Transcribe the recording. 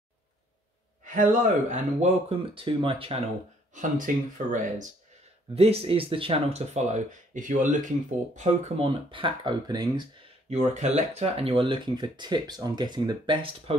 Hello and welcome to my channel, Hunting for Rares. This is the channel to follow if you are looking for Pokemon pack openings, you're a collector and you are looking for tips on getting the best